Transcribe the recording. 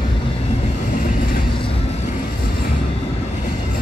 (no speech)